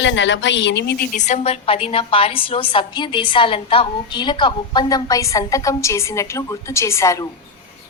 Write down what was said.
48 December 10న పారిస్లో సభ్య దేశాలంతా ఓ కీలక ఒప్పందంపై సంతకం చేసినట్లు గుర్తుచేశారు.